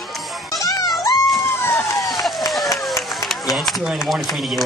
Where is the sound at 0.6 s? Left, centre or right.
Left.